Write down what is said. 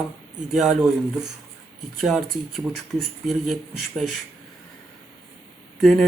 İdeal oyundur. 2 artı 2.5 üst 1.75.